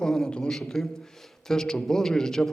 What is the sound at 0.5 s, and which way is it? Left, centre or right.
A man's voice, centre.